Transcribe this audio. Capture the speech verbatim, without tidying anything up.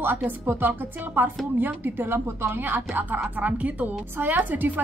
Ada sebotol kecil parfum yang di dalam botolnya ada akar-akaran gitu. Saya jadi.